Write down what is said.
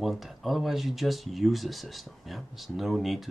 Want that. Otherwise, you just use the system. Yeah, there's no need to.